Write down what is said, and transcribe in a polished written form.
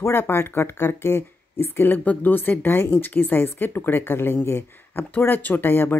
थोड़ा part cut करके इसके लगभग 2 से 2.5 इंच की साइज़ के टुकड़े कर लेंगे। अब थोड़ा छोटा या बड़ा।